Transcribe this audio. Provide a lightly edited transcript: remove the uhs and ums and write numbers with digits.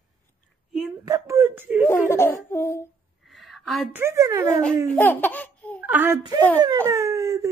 ఎంత బుజ్జి. అద్విత. అద్విత.